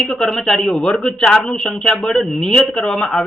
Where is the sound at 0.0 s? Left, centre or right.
Centre.